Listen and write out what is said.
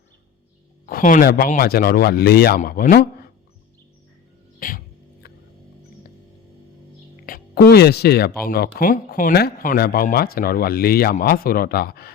ခွန်နဲ့ပေါင်းမှကျွန်တော်တို့က4ရမှာပေါ့နော်။9ရဲ့8ရဲ့ပေါင်းတော့ခွန်ခွန်နဲ့ခွန်နဲ့ပေါင်းမှကျွန်တော်တို့က4ရမှာဆိုတော့ဒါ။